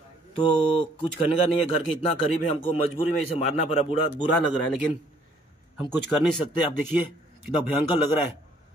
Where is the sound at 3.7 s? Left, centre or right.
Left.